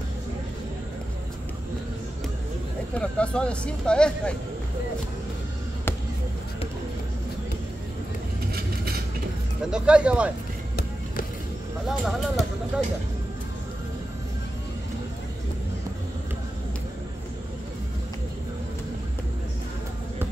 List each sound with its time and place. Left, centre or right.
3.0 s speech: centre
8.5 s vehicle: right
9.7 s speech: centre
12.0 s speech: centre